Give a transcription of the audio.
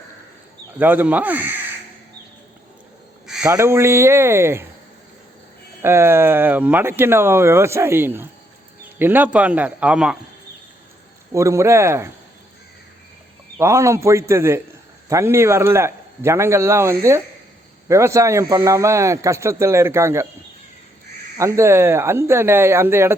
அதாவதுமா, கடவுளையே மடக்கினவன் விவசாயின்னு. என்ன பண்ணார்? ஆமாம், ஒரு முறை வானம் பொய்த்தது, தண்ணி வரல, ஜனங்கள்லாம் வந்து விவசாயம் பண்ணாமல் கஷ்டத்தில் இருக்காங்க. அந்த அந்த அந்த இடத்துல.